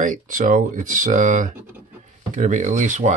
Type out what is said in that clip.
Right, so it's going to be at least what?